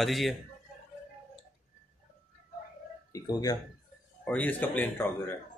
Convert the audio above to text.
दीजिए, ठीक हो गया। और ये इसका प्लेन ट्राउज़र है।